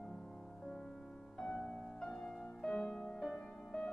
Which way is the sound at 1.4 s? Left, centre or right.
Centre.